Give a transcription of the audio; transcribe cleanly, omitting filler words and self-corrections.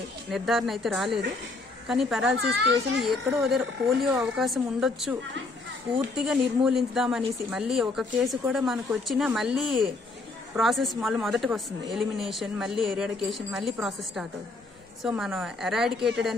నిర్ధారణ అయితే రాలేదు. కానీ పెరాలసిస్ కేసులు ఎక్కడో దగ్గర పోలియో అవకాశం ఉండొచ్చు, పూర్తిగా నిర్మూలించుదామనేసి మళ్ళీ ఒక కేసు కూడా మనకు వచ్చినా మళ్ళీ ప్రాసెస్ మళ్ళీ మొదటికి వస్తుంది. ఎలిమినేషన్, మళ్ళీ ఎరాడికేషన్, మళ్ళీ ప్రాసెస్ స్టార్ట్ అవుతుంది. సో మనం ఎరాడికేటెడ్.